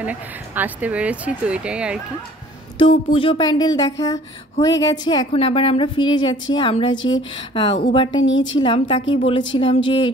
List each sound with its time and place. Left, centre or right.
0.0 s speech: centre
2.8 s a woman's voice: left
8.2 s a woman's voice: left
8.5 s a woman's voice: centre